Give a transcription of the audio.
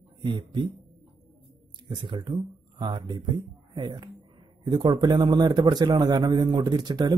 AP is equal to RD by AR. ഇത് കുഴപ്പമില്ല, നമ്മൾ നേരത്തെ പഠിച്ചതാണ്. കാരണം ഇത് ഇങ്ങോട്ട് തിരിച്ചിട്ടാലും.